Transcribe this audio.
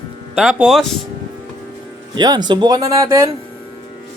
Tapos, yan, subukan na natin.